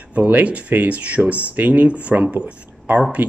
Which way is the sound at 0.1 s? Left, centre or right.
Right.